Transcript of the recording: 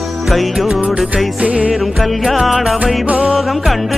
கையோடு கை சேரும் கல்யாண வைபோகம் கண்டு.